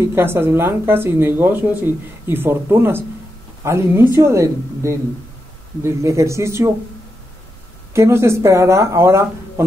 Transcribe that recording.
Y casas blancas y negocios y fortunas. Al inicio del ejercicio, ¿qué nos esperará ahora?